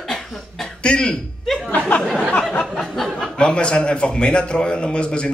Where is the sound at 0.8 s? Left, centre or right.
Left.